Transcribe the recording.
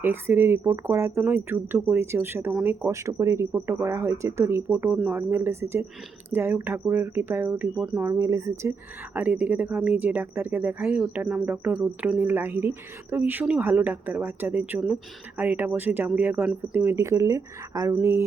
X ray report করা তো নয়, যুদ্ধ করেছে ওর সাথে, অনেক কষ্ট করে রিপোর্টটা করা হয়েছে। তো রিপোর্ট ওর নর্মাল এসেছে। যাই হোক, ঠাকুরের কৃপায় ওর রিপোর্ট নর্মাল এসেছে। আর এদিকে দেখো, আমি যে ডাক্তারকে দেখাই ওটার নাম ডক্টর রুদ্রনীল লাহিড়ী। তো ভীষণই ভালো ডাক্তার বাচ্চাদের জন্য। আর এটা বসে জামুরিয়া গণপতি মেডিকেলে। আর উনি।